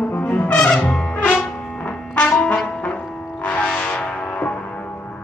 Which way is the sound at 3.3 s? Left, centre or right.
Left.